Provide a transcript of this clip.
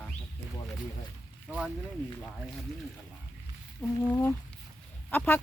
ครับในบ่อแบบนี้ครับตะวันจะได้มีหลายครับนี่ก็หลาย โอ้ เอาผัก